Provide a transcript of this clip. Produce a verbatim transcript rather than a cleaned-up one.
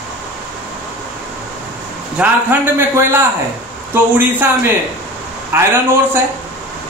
झारखंड में कोयला है तो उड़ीसा में आयरन ओर्स है।